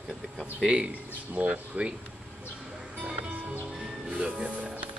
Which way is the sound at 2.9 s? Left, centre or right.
Right.